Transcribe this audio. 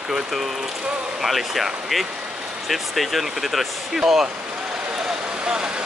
Go to Malaysia. Oke? Sip, stay tune, ikuti terus. Oh.